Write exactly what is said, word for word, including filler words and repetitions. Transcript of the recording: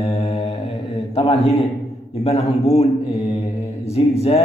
طبعا هنا يبقى أنا هنقول زلزال.